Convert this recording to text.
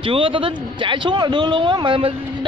Chưa, tao tính chạy xuống là đưa luôn á mà.